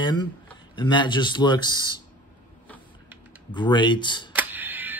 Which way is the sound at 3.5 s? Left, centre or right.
Centre.